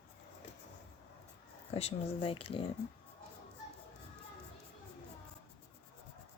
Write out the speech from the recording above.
Kaşımızı da ekleyelim.